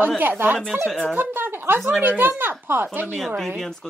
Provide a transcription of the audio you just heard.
And get that. Follow me on Twitter. Tell him to come down here. I've already done that part. Follow me at BB.